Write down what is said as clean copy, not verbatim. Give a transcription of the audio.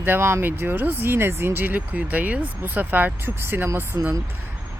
Devam ediyoruz. Yine Zincirlikuyu'dayız. Bu sefer Türk sinemasının